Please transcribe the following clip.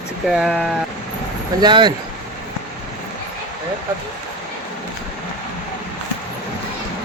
મજા આવે ને? હે?